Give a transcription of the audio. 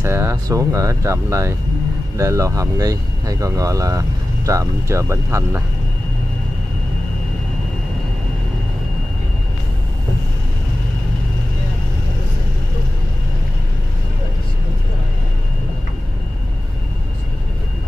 Sẽ xuống ở trạm này, đại lộ Hàm Nghi hay còn gọi là trạm chợ Bến Thành này.